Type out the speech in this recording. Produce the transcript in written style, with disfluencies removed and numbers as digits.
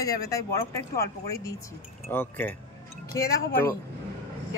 যাবে, তাই বরফটা একটু অল্প করেই দিয়েছি। ওকে, খেয়ে দেখো বনি।